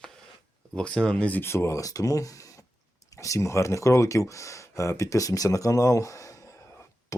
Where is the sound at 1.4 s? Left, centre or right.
Left.